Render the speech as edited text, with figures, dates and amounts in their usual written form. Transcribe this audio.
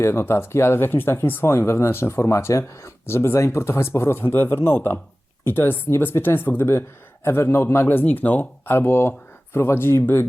Notatki, ale w jakimś takim swoim wewnętrznym formacie, żeby zaimportować z powrotem do Evernote'a. I to jest niebezpieczeństwo, gdyby Evernote nagle zniknął albo wprowadziliby